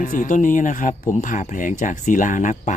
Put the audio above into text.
สีต้นนี้นะครับ ผมผ่าแผลงจากศิลานักป่า